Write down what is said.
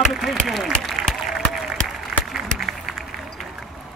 Competition.